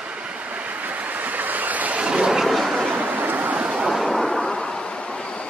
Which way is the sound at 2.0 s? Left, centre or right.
Right.